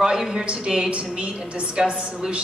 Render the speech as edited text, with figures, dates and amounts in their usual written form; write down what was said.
Brought you here today to meet and discuss solutions.